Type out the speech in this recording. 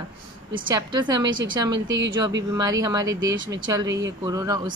इस चैप्टर से हमें शिक्षा मिलती है कि जो अभी बीमारी हमारे देश में चल रही है कोरोना, उस।